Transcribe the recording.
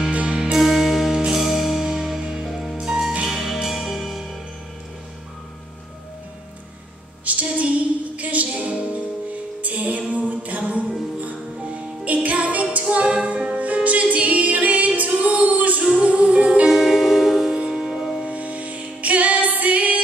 Je te dis que j'aime tes mots d'amour et qu'avec toi je dirai toujours que c'est.